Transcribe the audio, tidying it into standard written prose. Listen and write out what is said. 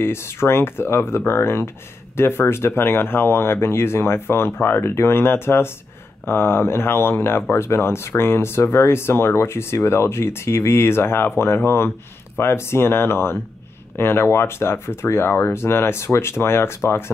The strength of the burn-in differs depending on how long I've been using my phone prior to doing that test, and how long the navbar's been on screen. So very similar to what you see with LG TVs, I have one at home. If I have CNN on and I watch that for 3 hours and then I switch to my Xbox.